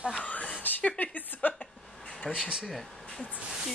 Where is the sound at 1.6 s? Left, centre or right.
Centre.